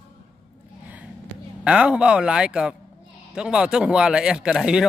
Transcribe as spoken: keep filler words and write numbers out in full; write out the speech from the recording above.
เอาเว้าหลายกับ ทั้งเว้าทั้งหัวละแอดก็ได้พี่น้อง.